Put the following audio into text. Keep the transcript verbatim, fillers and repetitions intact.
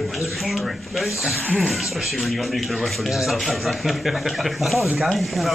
Especially when you got nuclear weapons and stuff. I thought it was a guy.